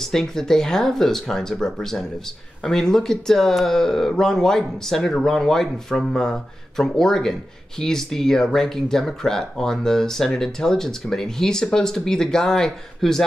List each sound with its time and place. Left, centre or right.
0.0 s speech: centre